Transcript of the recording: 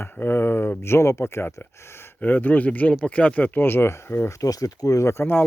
Бджолопакети. Друзі, бджолопакети теж, хто слідкує за каналом.